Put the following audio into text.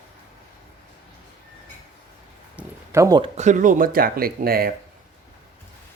ทั้งหมดขึ้นรูปมาจากเหล็กแหนบ